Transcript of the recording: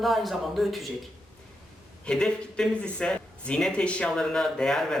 Aynı zamanda ötecek. Hedef kitlemiz ise ziynet eşyalarına değer veren